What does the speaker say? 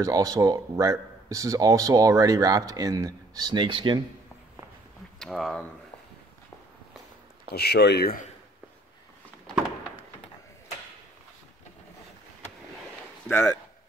This is also already wrapped in snakeskin. I'll show you that.